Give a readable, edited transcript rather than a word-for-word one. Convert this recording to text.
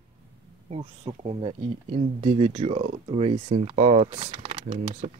Užsukome į Individual Racing Parts ir nusipirkome.